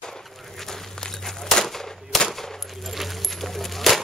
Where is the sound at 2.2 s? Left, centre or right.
Centre.